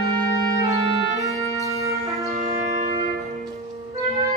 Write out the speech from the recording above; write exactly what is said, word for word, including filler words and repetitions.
(no speech)